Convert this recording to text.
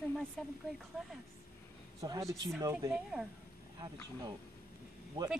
In my seventh grade class. So how did you know that? There. How did you know? What?